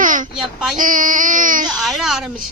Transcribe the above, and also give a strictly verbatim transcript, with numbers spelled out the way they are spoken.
என் பையன் வந்து அழ ஆரம்பிச்சு.